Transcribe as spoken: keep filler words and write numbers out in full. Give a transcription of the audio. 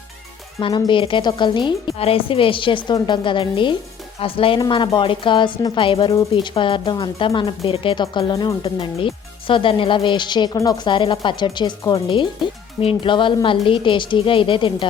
మనం బీరకాయ తొక్కల్ని పారేసి వేస్ట్ చేస్తూ ఉంటాం కదండి. అసలైన మన బాడీకి కావాల్సిన ఫైబరు, పీచు పదార్థం అంతా మన బీరకాయ తొక్కల్లోనే ఉంటుందండి. సో దాన్ని ఇలా వేస్ట్ చేయకుండా ఒకసారి ఇలా పచ్చడి చేసుకోండి. మీ ఇంట్లో వాళ్ళు మళ్ళీ టేస్టీగా ఇదే తింటారు.